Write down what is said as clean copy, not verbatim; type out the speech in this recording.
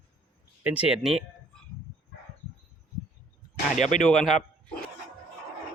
เป็นเฉดนี้ เดี๋ยวไปดูกันครับ